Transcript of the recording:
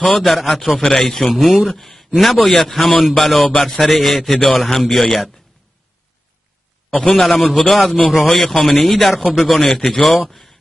ها در اطراف رئیس جمهور، نباید همان بلا بر سر اعتدال هم بیاید. آخوند علم الهدی از مهره‌های خامنه ای در خبرگان ارتجاع.